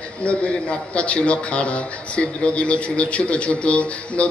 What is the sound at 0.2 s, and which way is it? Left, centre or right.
A man's voice, left.